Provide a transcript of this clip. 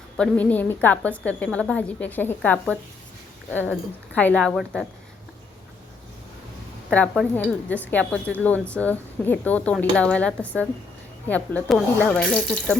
पण मी नेहमी कापच करते. मला भाजीपेक्षा हे कापच खायला आवडतात. तर आपण हे जसं की आपण लोणचं घेतो तोंडी लावायला, तसं हे आपलं तोंडी लावायला एक उत्तम.